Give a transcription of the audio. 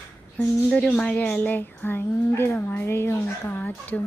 എന്തൊരു മഴയല്ലേ, ഭയങ്കര മഴയും കാറ്റും.